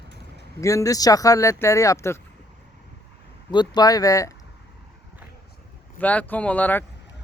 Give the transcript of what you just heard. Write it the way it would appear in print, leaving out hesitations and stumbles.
Gündüz çakar ledleri yaptık. Goodbye ve welcome olarak.